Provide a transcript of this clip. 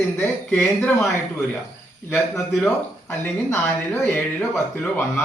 കേന്ദ്രമായിട്ട് വരിക. ലഗ്നത്തിലോ അല്ലെങ്കിൽ 4ലോ 7ലോ 10ലോ വന്നാൽ.